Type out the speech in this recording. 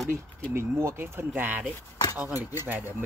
Đi thì mình mua cái phân gà đấy, organic đấy về để mình.